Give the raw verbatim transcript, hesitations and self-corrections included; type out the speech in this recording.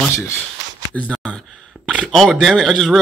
Watch this. It's done. Oh, damn it. I just realized.